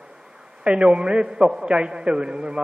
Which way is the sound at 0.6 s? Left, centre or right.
Right.